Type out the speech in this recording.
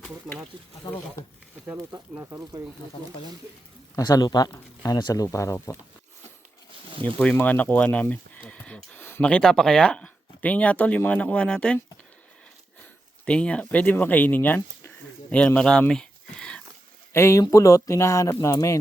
Pulot na natin. Nasa lupa. Nasa lupa yung pulot. Nasa lupa yan. Nasa lupa? Ah, nasa lupa raw po. Yun po yung mga nakuha namin. Makita pa kaya? Tingin niya, tol, yung mga nakuha natin. Tingin niya. Pwede ba kainin yan? Ayan, marami. Eh, yung pulot, hinahanap namin.